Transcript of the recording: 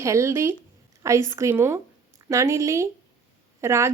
Healthy ice cream. ನಾನಿಲ್ಲಿ ರಾಗಿ.